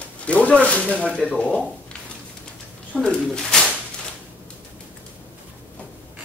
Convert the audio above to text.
배우자를 선택할 때도 천을 이루십니다.